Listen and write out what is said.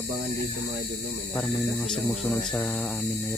Abangan dito, mga idol, no? May Parang may mga sumusunod sa amin.